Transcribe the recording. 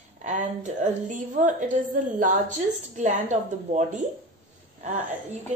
And liver, it is the largest gland of the body. You can